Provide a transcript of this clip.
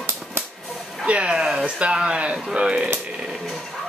Yes, done it!